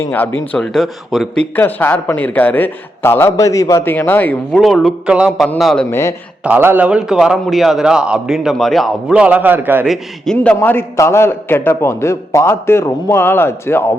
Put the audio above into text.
அப்படின்னு சொல்லிட்டு ஒரு பிக்கை ஷேர் பண்ணியிருக்காரு. தளபதி பார்த்தீங்கன்னா இவ்வளோ லுக்கெல்லாம் பண்ணாலுமே தலை லெவலுக்கு வர முடியாதுடா அப்படின்ற மாதிரி அவ்வளோ அழகாக இருக்காரு. இந்த மாதிரி தலை கெட்டப்ப வந்து பார்த்து ரொம்ப நாள் ஆச்சு.